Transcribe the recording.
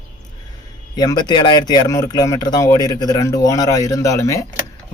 87,200 kilometre தான் ஓடி இருக்குது, ரெண்டு ஓனராக இருந்தாலுமே.